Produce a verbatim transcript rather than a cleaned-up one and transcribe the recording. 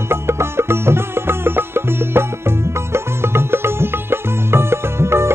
(no speech)